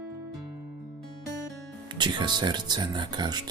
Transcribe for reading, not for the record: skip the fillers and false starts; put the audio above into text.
Ciche serce na każdy.